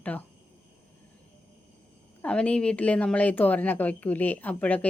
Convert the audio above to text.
കേട്ടോ. അവൻ ഈ വീട്ടിൽ നമ്മൾ ഈ തോരനൊക്കെ വയ്ക്കൂലേ, അപ്പോഴൊക്കെ.